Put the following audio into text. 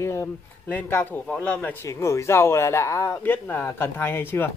Lên cao thủ võ lâm là chỉ ngửi dầu là đã biết là cần thay hay chưa.